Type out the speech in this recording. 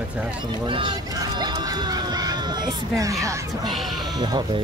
To have some lunch. It's very hot today. Yeah, hot.